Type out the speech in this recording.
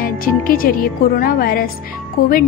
जिनके जरिए corona virus Covid.